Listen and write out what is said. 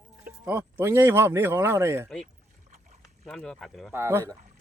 อ๋อตัวใหญ่พร้อมนี่ของเราได้อะ น้ำจะมาผัดกันวะ ปลาอะไรนะ